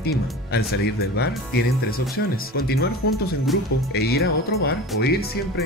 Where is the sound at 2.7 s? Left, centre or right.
Left.